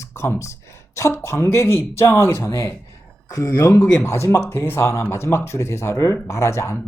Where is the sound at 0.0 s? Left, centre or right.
Left.